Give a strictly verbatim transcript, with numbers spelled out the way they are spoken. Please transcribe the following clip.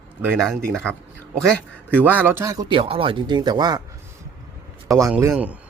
เลยนะจริงๆนะครับ โอเค ถือว่ารสชาติก๋วยเตี๋ยวอร่อยจริง ๆ แต่ว่า ระวังเรื่อง